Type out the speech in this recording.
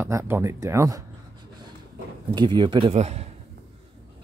That bonnet down and give you a bit of a